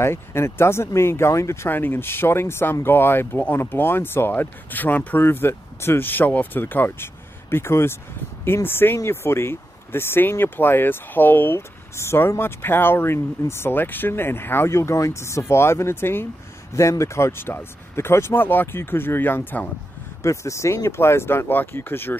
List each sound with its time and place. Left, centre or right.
0.0 s speech: left
1.7 s speech: left
20.2 s speech: left